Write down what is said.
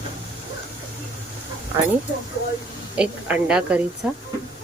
आणि एक अंडा करीचा.